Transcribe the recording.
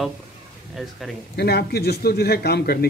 ऐसा करेंगे। यानी आपकी जुस्तजू है काम करने।